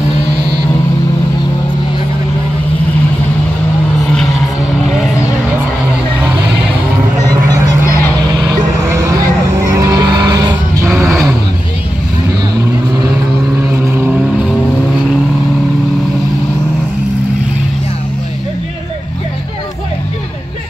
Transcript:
First place,